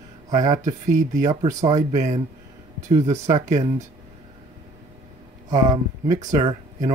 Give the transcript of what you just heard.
I had to feed the upper sideband to the second mixer in